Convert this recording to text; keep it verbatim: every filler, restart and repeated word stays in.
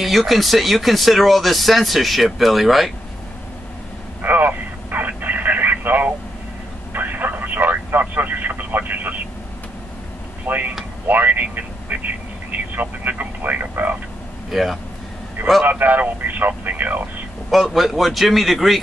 You consider you consider all this censorship, Billy, right? Oh, no. I'm sorry, not censorship as much as just plain whining and bitching. You need something to complain about. Yeah. Well- If it's not that, it will be something else. Well, what, what Jimmy the Greek.